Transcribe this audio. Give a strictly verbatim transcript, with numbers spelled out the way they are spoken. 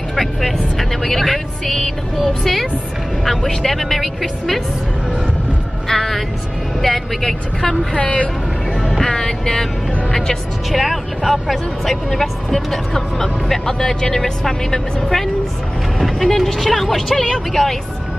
Breakfast, and then we're gonna go and see the horses and wish them a Merry Christmas, and then we're going to come home and um, and just chill out, look at our presents, open the rest of them that have come from other generous family members and friends, and then just chill out and watch telly, aren't we guys?